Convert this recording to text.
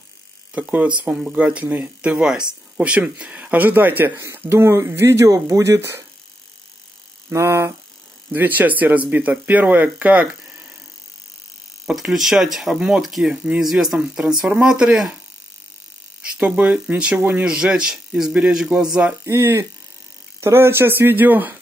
Такой вот вспомогательный девайс. В общем, ожидайте. Думаю, видео будет на две части разбито. Первое, как подключать обмотки в неизвестном трансформаторе, чтобы ничего не сжечь и сберечь глаза. И вторая часть видео,